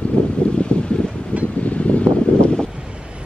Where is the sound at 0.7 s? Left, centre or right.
Left.